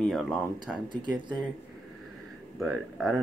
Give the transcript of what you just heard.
Me a long time to get there, but I don't.